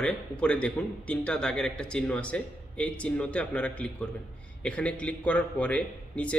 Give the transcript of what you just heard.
উপরে দেখুন তিনটা দাগের একটা চিহ্ন আছে, এই চিহ্নতে আপনারা ক্লিক করবেন। এখানে ক্লিক করার পরে নিচে